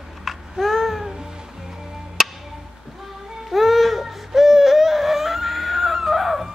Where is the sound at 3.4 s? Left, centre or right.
Centre.